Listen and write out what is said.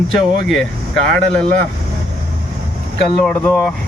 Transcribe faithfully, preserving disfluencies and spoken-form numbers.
ಮುಂಚೆ ಹೋಗಿ ಕಾಡಲ್ಲೆಲ್ಲ ಕಲ್ಲು ಹೊಡೆದು.